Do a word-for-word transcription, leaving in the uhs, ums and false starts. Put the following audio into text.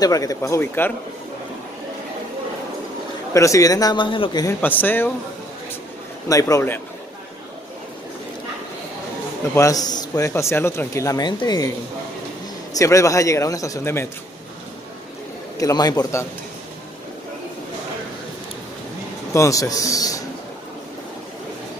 Para que te puedas ubicar. Pero si vienes nada más de lo que es el paseo, no hay problema. Lo puedas, puedes pasearlo tranquilamente y siempre vas a llegar a una estación de metro, que es lo más importante. Entonces,